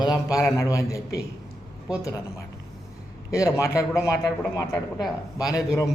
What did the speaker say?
పోదాం పారా నడువు అని చెప్పి పోతున్నారు అన్నమాట. ఇద్దరు మాట్లాడుకుంటా మాట్లాడుకుంటా మాట్లాడుకుంటా బాగానే దూరం.